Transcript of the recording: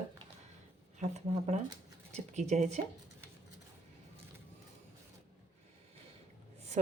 હાથમાં આપણા ચીપકી જાય છે.